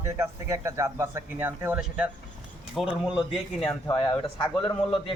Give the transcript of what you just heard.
কাছ থেকে একটা জাত বাচ্চা কিনে আনতে হলে সেটা গরুর মূল্য দিয়ে কিনে আনতে হয়, আর ওটা ছাগলের মূল্য দিয়ে।